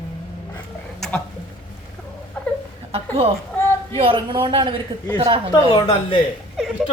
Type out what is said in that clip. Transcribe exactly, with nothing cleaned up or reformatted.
അക്കോ, ഈ ഉറങ്ങണോണ്ടാണ് ഇവർക്ക് ഇത്ര അഹങ്കാരം. ഇഷ്ടമുള്ളോണ്ടല്ലേ? ഇഷ്ടം.